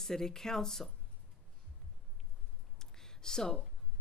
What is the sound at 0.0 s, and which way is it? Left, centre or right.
Speech, centre.